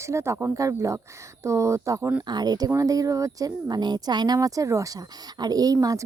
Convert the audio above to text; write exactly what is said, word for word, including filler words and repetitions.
ছিল তখনকার ব্লগ। তো তখন আর এটা কোনো দেখতে পাচ্ছেন মানে চায়না মাছের রসা। আর এই মাছ।